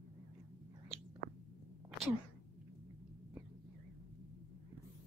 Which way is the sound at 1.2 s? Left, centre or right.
Right.